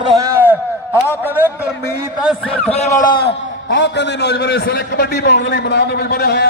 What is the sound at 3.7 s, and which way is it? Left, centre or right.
A man's voice, left.